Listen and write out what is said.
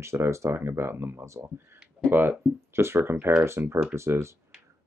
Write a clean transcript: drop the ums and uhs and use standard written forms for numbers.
That I was talking about in the muzzle. But just for comparison purposes,